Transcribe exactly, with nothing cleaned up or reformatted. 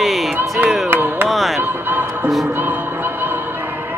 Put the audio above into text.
Three, two, one.